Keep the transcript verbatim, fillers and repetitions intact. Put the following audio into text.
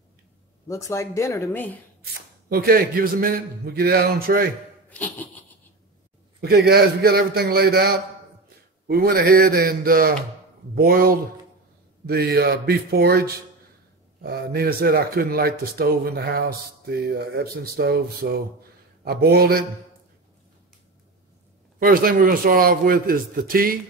Looks like dinner to me. Okay, give us a minute. We'll get it out on tray. Okay, guys, we got everything laid out. We went ahead and uh, boiled the uh, beef porridge. Uh, Nina said I couldn't light the stove in the house, the uh, Epson stove, so I boiled it. First thing we're gonna start off with is the tea.